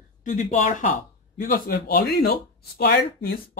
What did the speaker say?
to the power half, because we have already know square means